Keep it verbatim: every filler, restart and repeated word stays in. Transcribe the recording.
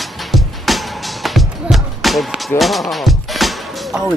Let's go. Oh,